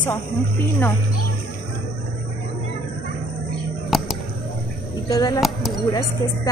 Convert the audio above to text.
Un pino. Y todas las figuras que están.